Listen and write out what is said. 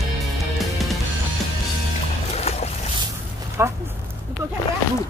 ฮะ ตัวแค่เนี้ย